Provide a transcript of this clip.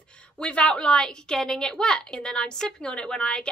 without like getting it wet, and then I'm slipping on it when I get